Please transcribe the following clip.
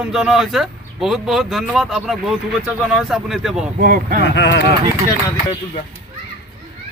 জনোৱা হৈছে। বহুত বহুত ধন্যবাদ আপোনাক, বহুত শুভেচ্ছা জনোৱা হৈছে। আপুনি এতিয়া বহক। বহক।